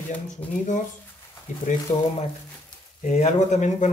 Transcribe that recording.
Villanos Unidos y Proyecto OMAC. Algo también, bueno,